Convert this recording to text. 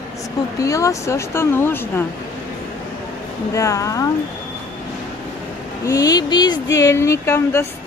Скупила все, что нужно. Да. И бездельникам досталось.